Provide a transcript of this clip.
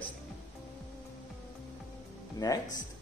Next,